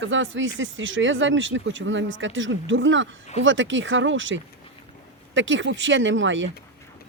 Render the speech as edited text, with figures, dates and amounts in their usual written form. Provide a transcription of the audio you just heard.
Казала своїй сестрі, що я заміж не хочу. Вона мені сказала: "Ти ж дурна, Вова такий хороший, таких взагалі немає".